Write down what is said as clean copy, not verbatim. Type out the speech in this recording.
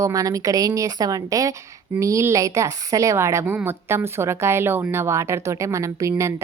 మనం ఇక్కడ ఏం చేస్తామంటే నీళ్ళు అయితే అస్సలే వాడము. మొత్తం సొరకాయలో ఉన్న వాటర్ తోటే మనం పిండి అంతా.